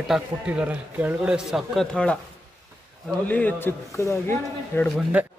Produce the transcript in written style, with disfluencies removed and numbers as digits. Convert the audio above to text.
ಹಾಕ್ಬಿಟ್ಟಿದ್ದಾರೆ. ಕೆಳಗಡೆ ಸಖತ್ ಹಳ, ಅಲ್ಲಿ ಚಿಕ್ಕದಾಗಿ ಎರಡು ಬಂಡೆ.